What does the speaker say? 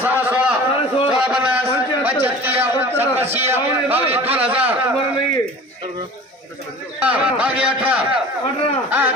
16.25, 16 50, 75, 1700, 2000, 18. 18.